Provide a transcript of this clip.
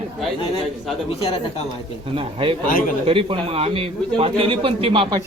नाही, विचारायचं काम आहे ते. नाही आहे, पण तरी पण मग आम्ही पातेली पण ती मापाची.